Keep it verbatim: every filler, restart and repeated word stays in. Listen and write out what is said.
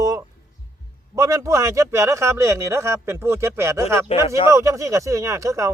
บ่แม่นผู้ให้เจ็ดแปดนะครับเลขนี่นะครับเป็นผู้เจ็ดแปดนะครับแม่นสิเว้าจังซี่ก็ซื้อยากคือเก่า